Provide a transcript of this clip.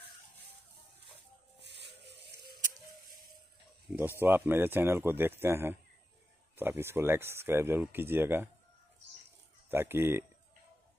दोस्तों, आप मेरे चैनल को देखते हैं तो आप इसको लाइक सब्सक्राइब ज़रूर कीजिएगा, ताकि।